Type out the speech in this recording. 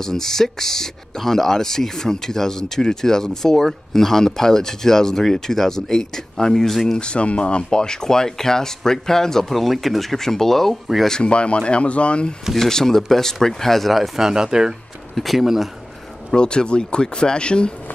2006, the Honda Odyssey from 2002 to 2004, and the Honda Pilot to 2003 to 2008. I'm using some Bosch QuietCast brake pads. I'll put a link in the description below where you guys can buy them on Amazon. These are some of the best brake pads that I have found out there. It came in a relatively quick fashion.